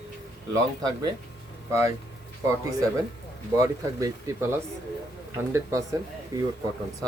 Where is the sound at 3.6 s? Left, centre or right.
Centre.